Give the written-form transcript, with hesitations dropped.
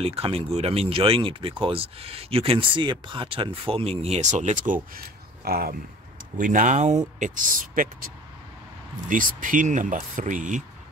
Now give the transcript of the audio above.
Coming good. I'm enjoying it because you can see a pattern forming here. So let's go. We now expect this pin number 3.